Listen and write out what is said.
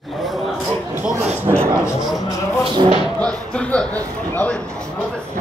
Тргна, давай.